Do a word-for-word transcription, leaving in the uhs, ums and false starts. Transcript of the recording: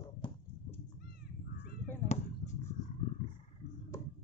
Twenty five nineteen.